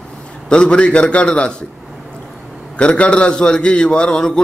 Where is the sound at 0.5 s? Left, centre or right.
Left.